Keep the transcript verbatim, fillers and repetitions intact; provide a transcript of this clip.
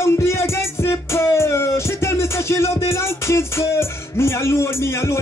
Down the get zipper. She tell me say she love the long kids girl. Me alone, me alone.